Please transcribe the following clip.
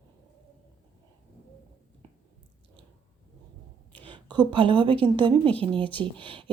খুব ভালোভাবে কিন্তু আমি মেখে নিয়েছি।